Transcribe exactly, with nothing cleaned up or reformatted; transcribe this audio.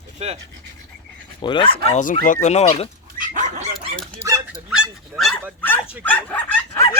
Efe. Poyraz ağzın kulaklarına vardı. Hadi bırak, Racı'yı bırak da biz de ilgilen. Hadi bak video çekiyorum. Hadi.